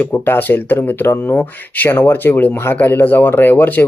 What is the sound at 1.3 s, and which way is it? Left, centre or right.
Speech, left.